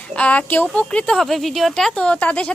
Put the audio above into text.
কেউ উপকৃত হবে ভিডিওটা, তো তাদের সাথে।